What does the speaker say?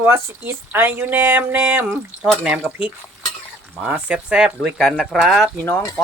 What is I you แหนมแหนม ทอดแหนมกับพริก มาแซ่บๆ ด้วยกันนะครับ พี่น้อง